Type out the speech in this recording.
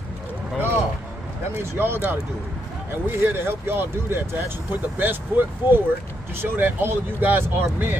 No. That means y'all got to do it. And we're here to help y'all do that, to actually put the best foot forward to show that all of you guys are men.